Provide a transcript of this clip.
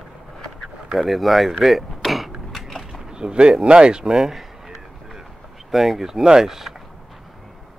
Got this nice vet. It's a vet nice, man. This thing is nice.